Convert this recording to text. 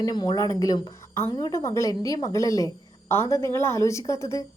മോളാണെങ്കിലും അങ്ങയുടെ മകൾ എന്റെയും മകളല്ലേ? അതെന്താ നിങ്ങൾ ആലോചിക്കാത്തത്?